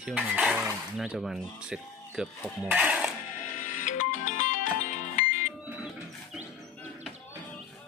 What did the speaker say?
เที่ยวหนึ่งก็น่าจะประมาณเสร็จเกือบ6 โมง